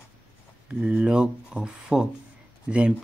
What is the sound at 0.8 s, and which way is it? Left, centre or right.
Speech, centre.